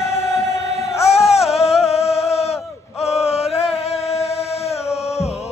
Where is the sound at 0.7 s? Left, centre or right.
Left.